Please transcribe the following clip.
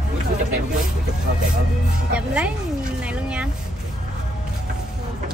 Chú chụp này không chú? Chú chụp sao đẹp không? Chụp lấy này luôn nha anh.